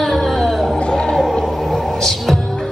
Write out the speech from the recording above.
שמע.